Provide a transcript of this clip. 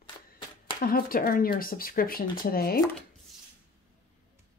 I hope to earn your subscription today.